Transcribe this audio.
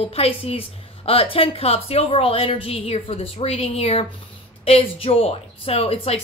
Pisces, 10 Cups. The overall energy here for this reading here is joy. So it's like